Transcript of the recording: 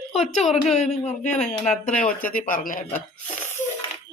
ഒച്ച കുറഞ്ഞു പോയത് പറഞ്ഞാ ഞാൻ അത്രയും ഒച്ചത്തിൽ പറഞ്ഞ കേട്ടോ.